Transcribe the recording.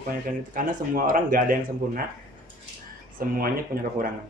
Karena semua orang nggak ada yang sempurna, semuanya punya kekurangan.